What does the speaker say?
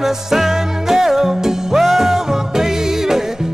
The sign girl, whoa, my baby.